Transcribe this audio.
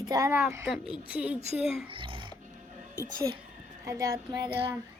Bir tane attım. 2 2 2. Hadi atmaya devam.